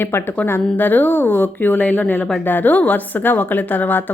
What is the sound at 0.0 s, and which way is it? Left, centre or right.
A woman's voice, left.